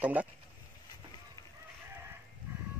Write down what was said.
Công đất.